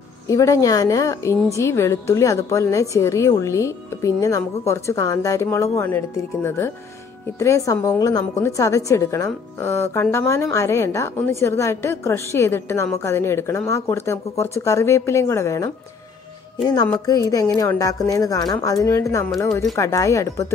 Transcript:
ഇവിടെ ഞാൻ ഇഞ്ചി, വെളുത്തുള്ളി, അതുപോലെ തന്നെ ചെറിയ ഉള്ളി, പിന്നെ നമുക്ക് കുറച്ച് കാന്താരിമുളകുമാണ് എടുത്തിരിക്കുന്നത്. ഇത്രയും സംഭവങ്ങൾ നമുക്കൊന്ന് ചതച്ചെടുക്കണം. കണ്ടമാനം അരയണ്ട, ഒന്ന് ചെറുതായിട്ട് ക്രഷ് ചെയ്തിട്ട് നമുക്കതിനെ എടുക്കണം. ആ കൂട്ടത്തിൽ നമുക്ക് കുറച്ച് കറിവേപ്പിലയും കൂടെ വേണം. ഇനി നമുക്ക് ഇതെങ്ങനെയാണ് ഉണ്ടാക്കുന്നതെന്ന് കാണാം. അതിനുവേണ്ടി നമ്മൾ ഒരു കടായി അടുപ്പത്ത്